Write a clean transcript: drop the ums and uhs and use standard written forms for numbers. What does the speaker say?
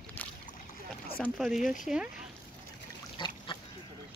Some for you here.